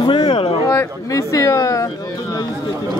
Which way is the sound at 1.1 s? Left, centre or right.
Left.